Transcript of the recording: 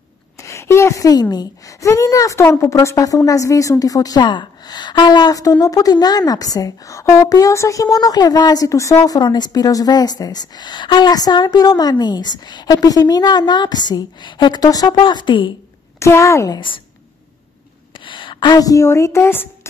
Η ευθύνη δεν είναι αυτών που προσπαθούν να σβήσουν τη φωτιά, αλλά αυτόν που την άναψε, ο οποίος όχι μόνο χλευάζει τους σόφρονες πυροσβέστες, αλλά σαν πυρομανής επιθυμεί να ανάψει, εκτός από αυτή, και άλλες. Αγιορείτες.